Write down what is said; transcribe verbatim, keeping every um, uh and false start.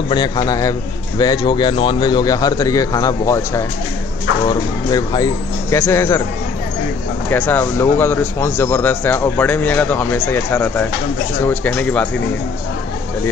बढ़िया खाना है, वेज हो गया, नॉन वेज हो गया, हर तरीके का खाना बहुत अच्छा है। और मेरे भाई कैसे हैं सर? कैसा लोगों का तो रिस्पांस ज़बरदस्त है और बड़े मियाँ का तो हमेशा ही अच्छा रहता है, इसमें कुछ कहने की बात ही नहीं है। चलिए।